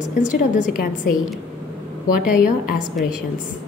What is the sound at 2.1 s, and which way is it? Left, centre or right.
Speech, left.